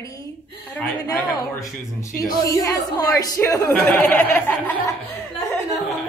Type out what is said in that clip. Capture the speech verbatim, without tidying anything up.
I don't even know. I have more shoes than she does. She has more shoes. Let me know.